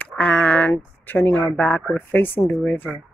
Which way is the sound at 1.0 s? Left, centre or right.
Left.